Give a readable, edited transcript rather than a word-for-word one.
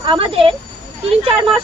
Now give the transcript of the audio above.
আমাদের 3-4 মাস।